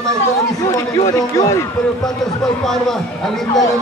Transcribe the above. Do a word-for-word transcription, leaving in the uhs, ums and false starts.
Chiudi, chiudi, chiudi! Per il Panthers poi Padova all'interno.